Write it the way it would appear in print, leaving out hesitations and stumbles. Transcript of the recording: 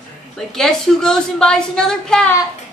But guess who goes and buys another pack?